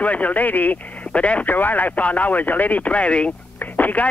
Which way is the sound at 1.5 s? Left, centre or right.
Left.